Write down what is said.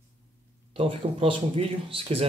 Então fica o próximo vídeo. Se quiser.